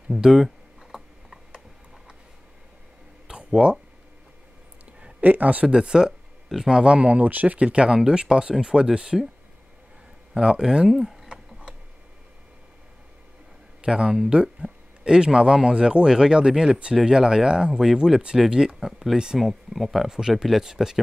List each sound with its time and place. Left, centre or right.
0.2 s speech: centre
3.3 s a sound: right
5.2 s speech: right
5.7 s speech: centre
6.8 s speech: right
10.3 s speech: centre
13.7 s speech: centre
19.3 s speech: centre
20.1 s speech: centre